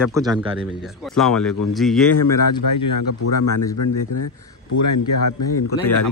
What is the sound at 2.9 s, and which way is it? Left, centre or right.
Speech, left.